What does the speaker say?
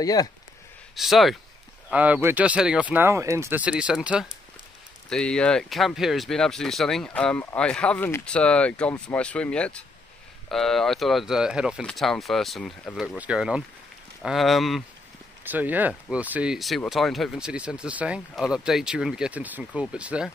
Yeah, so we're just heading off now into the city centre. The camp here has been absolutely stunning. I haven't gone for my swim yet. I thought I'd head off into town first and have a look what's going on. So yeah, we'll see what Eindhoven city centre is saying. I'll update you when we get into some cool bits there.